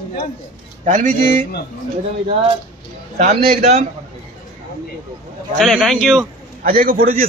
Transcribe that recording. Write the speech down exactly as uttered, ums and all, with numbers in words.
जानवी जी, सामने एकदम। चले, thank you. Ajay को फोटो।